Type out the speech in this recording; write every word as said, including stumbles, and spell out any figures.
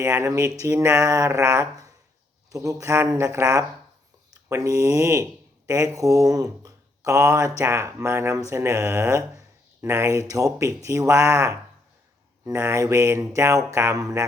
ยาณมิตรที่น่ารัก ทุกๆท่านนะครับ วันนี้เต้คุงก็จะมานำเสนอ ใน topic ที่ว่า นายเวรเจ้ากรรมนะ